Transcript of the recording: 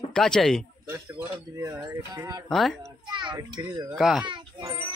का चाहिए? हाँ का?